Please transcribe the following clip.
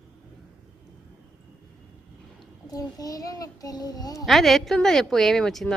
దీని పేరు నాకు తెలియదే. అది ఎట్లుందో చెప్పు, ఏమేమి వచ్చిందో.